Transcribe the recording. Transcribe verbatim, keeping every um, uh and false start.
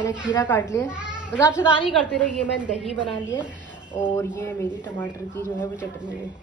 मैंने खीरा काट लिया, बस आप शैतानी करते रहो। ये मैंने दही बना लिया और ये मेरी टमाटर की जो है वो चटनी है।